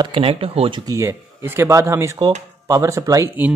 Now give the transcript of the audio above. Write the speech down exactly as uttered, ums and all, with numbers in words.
Connect हो चुकी है। इसके बाद हम इसको power supply in.